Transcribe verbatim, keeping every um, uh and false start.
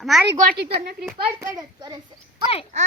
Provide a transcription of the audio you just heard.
મારી ગોટી તો નકરી પડ પડ જ કરે છે. ઓય.